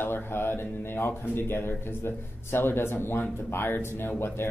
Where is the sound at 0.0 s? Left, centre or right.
Left.